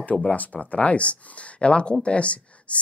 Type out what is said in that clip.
O teu braço para trás, ela acontece.